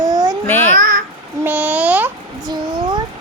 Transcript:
May. May, June.